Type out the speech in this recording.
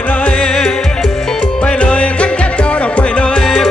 เลย ไปเลย คันแค่เจ้าดอกไปเลย